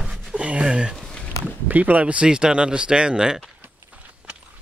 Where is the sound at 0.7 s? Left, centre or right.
Centre.